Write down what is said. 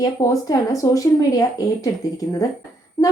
പോസ്റ്റാണ് social media ഏറ്റെടുത്തിരിക്കുന്നത്.